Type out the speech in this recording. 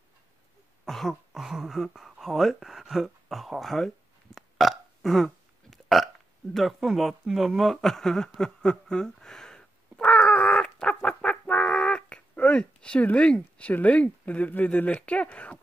Hei. Hei. Takk for maten, mamma. Oi, kylling, kylling, vil du leke?